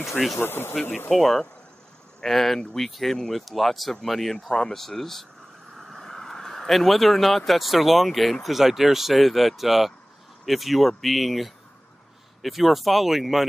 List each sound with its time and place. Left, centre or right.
0.4 s speech: left
1.1 s speech: centre